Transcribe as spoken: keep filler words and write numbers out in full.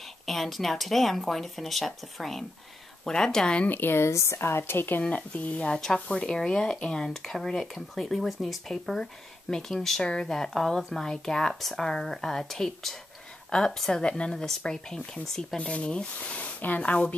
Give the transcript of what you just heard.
And now today I'm going to finish up the frame. What I've done is uh, taken the uh, chalkboard area and covered it completely with newspaper, making sure that all of my gaps are uh, taped up so that none of the spray paint can seep underneath. And I will be